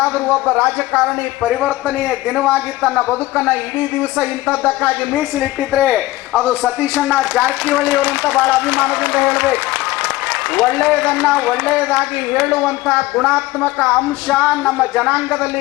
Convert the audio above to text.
ಆದರೂ ಒಬ್ಬ ರಾಜಕಾರಣಿ ಪರಿವರ್ತನೆಯ ದಿನವಾಗಿ ತನ್ನ ಬದುಕನ್ನ ಇಡೀ ದಿವಸ ಇಂಥದ್ದಕ್ಕಾಗಿ ಮೀಸಲಿಟ್ಟಿದ್ರೆ ಅದು ಸತೀಶಣ್ಣ ಜಾರಕಿಹೊಳಿ ಅಂತ ಬಹಳ ಅಭಿಮಾನದಿಂದ ಹೇಳಬೇಕು. ಒಳ್ಳೆಯದನ್ನ ಒಳ್ಳೆಯದಾಗಿ ಹೇಳುವಂತಹ ಗುಣಾತ್ಮಕ ಅಂಶ ನಮ್ಮ ಜನಾಂಗದಲ್ಲಿ.